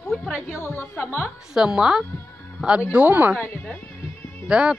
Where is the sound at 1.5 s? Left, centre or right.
Centre.